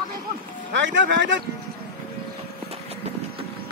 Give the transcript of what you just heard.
फेंक दे, फेंक दे।